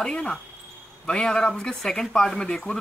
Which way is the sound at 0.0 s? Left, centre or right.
Centre.